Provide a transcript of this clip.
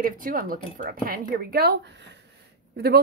2, I'm looking for a pen. Here we go. If they're both